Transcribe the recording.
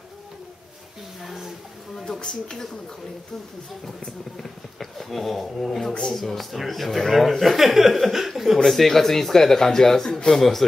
いいな、この独身貴族の香りがプンプンする、こっちの方が。もう独身の人。やってくれる。俺生活に疲れた感じがプンプンする。